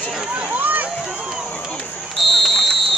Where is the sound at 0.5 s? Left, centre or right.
Right.